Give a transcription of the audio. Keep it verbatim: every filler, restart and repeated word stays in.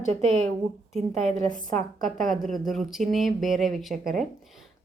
ಜೊತೆ ಊಟ ತಿಂತಾಯಿದ್ರೆ ಸಖತ್ತಾಗಿ ಅದ್ರದ್ದು ರುಚಿನೇ ಬೇರೆ ವೀಕ್ಷಕರೇ.